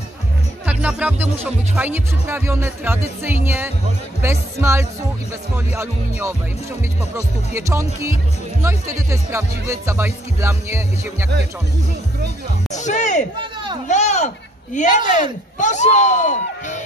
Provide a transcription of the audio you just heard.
Tak naprawdę muszą być fajnie przyprawione, tradycyjnie, bez smalcu i bez folii aluminiowej. Muszą mieć po prostu pieczonki, no i wtedy to jest prawdziwy cabański dla mnie ziemniak pieczony. 3, 2, 1, poszło!